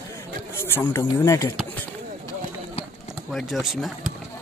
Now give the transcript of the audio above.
चङटङ United white जर्सीमा।